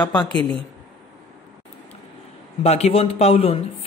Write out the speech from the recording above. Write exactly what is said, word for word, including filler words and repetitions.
अजापां केलीं. भाग्यवंत पावलून.